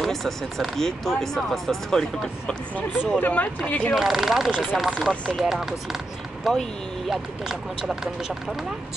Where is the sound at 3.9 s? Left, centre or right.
Centre.